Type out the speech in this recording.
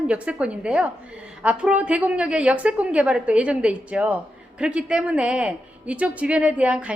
역세권인데요. 앞으로 대곡역의 역세권 개발이 또 예정돼 있죠. 그렇기 때문에 이쪽 주변에 대한